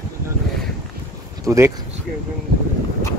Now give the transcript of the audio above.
तू देख।